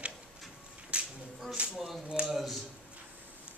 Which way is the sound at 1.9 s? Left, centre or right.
Right.